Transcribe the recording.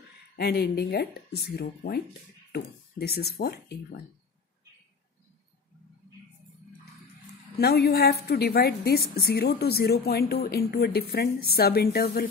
and ending at 0.2. This is for A1. Now you have to divide this 0 to 0.2 into a different subinterval